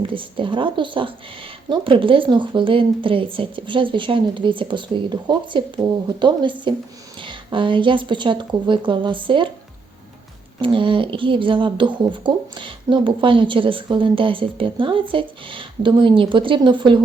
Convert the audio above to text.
Градусах, ну, приблизно хвилин 30. Вже, звичайно, дивіться по своїй духовці, по готовності. Я спочатку виклала сир і взяла в духовку, ну, буквально через хвилин 10-15, думаю, ні, потрібно фольгу.